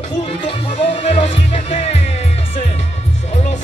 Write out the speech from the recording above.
Punto a favor de los jinetes. Solo.